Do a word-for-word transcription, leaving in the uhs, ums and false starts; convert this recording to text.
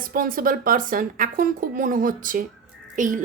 Responsible person এখন খুব মনে হচ্ছে এই।